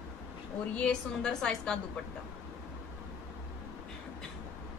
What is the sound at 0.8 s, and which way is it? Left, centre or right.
A woman's voice, centre.